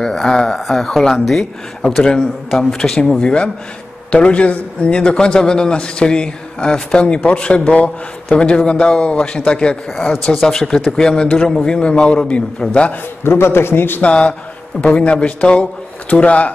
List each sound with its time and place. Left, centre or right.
0.0 s a man's voice: centre
13.2 s a man's voice: left
14.0 s a man's voice: left